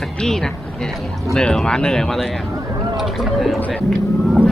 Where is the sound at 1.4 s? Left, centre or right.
Centre.